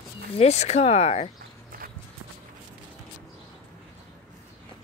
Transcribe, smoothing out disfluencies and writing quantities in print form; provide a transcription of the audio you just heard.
This car.